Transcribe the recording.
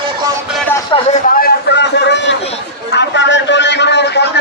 Complete আসতেছে ভাই, আপনারা আপনাদের টলিগুলো।